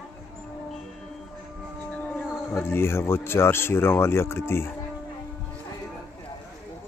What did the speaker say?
और ये है वो चार शेरों वाली आकृति।